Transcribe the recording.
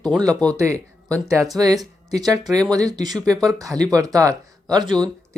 तोंड लपवते, पण त्याच वेळेस तिच्या ट्रेमधील टिश्यू पेपर खाली पडतात. अर्जुन.